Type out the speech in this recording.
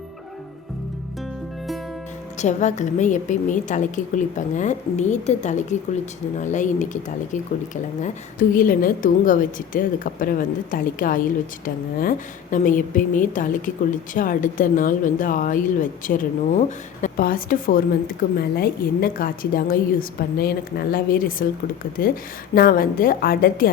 செவ்வாய்க்கிழமை எப்பயுமே தலைக்கு குளிப்பேங்க. நேற்று தலைக்கு குளித்ததுனால இன்றைக்கி தலைக்கு குளிக்கலைங்க. துயிலனை தூங்க வச்சுட்டு அதுக்கப்புறம் வந்து தலைக்கு ஆயில் வச்சுட்டேங்க. நம்ம எப்பயுமே தலைக்கு குளித்து அடுத்த நாள் வந்து ஆயில் வச்சிடணும். பாஸ்ட்டு 4 மந்த்துக்கு மேலே எண்ணெய் காய்ச்சி தாங்க யூஸ் பண்ணேன். எனக்கு நல்லாவே ரிசல்ட் கொடுக்குது. நான் வந்து அடர்த்தி.